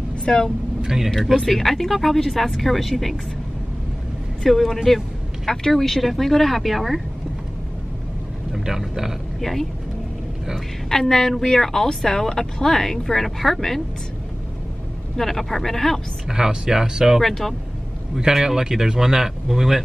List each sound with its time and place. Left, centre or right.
0.1 s vehicle: centre
0.8 s speech: centre
1.4 s speech: centre
4.4 s speech: centre
4.8 s vehicle: centre
5.5 s speech: centre
8.5 s a man's voice: centre
9.4 s speech: centre
10.9 s speech: centre
15.1 s speech: centre
16.3 s speech: centre
17.2 s speech: centre
18.2 s speech: centre